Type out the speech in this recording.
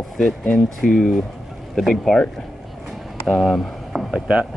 Fit into the big part, like that.